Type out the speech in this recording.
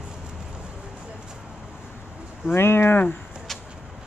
Rear.